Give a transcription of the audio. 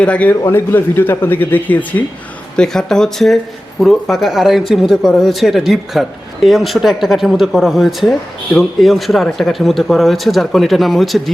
এর আগের অনেকগুলো ভিডিওতে আপনাদেরকে দেখিয়েছি। তো এই খাটটা হচ্ছে পুরো পাকা 2.5 ইঞ্চির মধ্যে করা হয়েছে। এটা ডিপ খাট। এই অংশটা একটা কাঠের মধ্যে করা হয়েছে এবং এই অংশটা আরেকটা কাঠের মধ্যে করা হয়েছে, যার কারণে এটার নাম হচ্ছে।